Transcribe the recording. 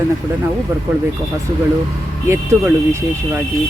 ಕೂಡ ನಾವು ಬರ್ಕೊಳ್ಬೇಕು. ಹಸುಗಳು, ಎತ್ತುಗಳು ವಿಶೇಷವಾಗಿ.